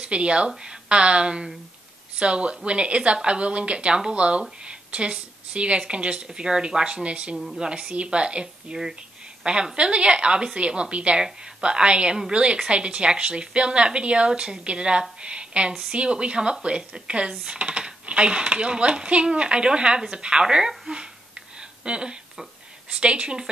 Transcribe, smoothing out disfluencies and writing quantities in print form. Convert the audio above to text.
Video. So when it is up, I will link it down below so you guys can just, if you're already watching this and you want to see, but if I haven't filmed it yet, obviously it won't be there. But I am really excited to actually film that video, to get it up and see what we come up with, because one thing I don't have is a powder. Stay tuned for